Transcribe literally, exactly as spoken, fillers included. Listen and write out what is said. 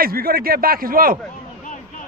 We gotta get back as well.